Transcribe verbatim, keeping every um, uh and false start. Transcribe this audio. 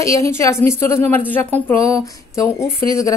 E a gente, as misturas meu marido já comprou. Então, o freezer,